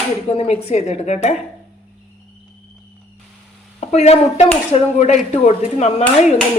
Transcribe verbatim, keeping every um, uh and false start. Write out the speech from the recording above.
ശരിക്കും ഒന്ന് മിക്സ് ചെയ്തെടുക്കട്ടെ. അപ്പോൾ ഇതാ മുട്ട മുറിച്ചതും കൂടെ ഇട്ട് കൊടുത്തിട്ട് നന്നായി ഒന്ന്.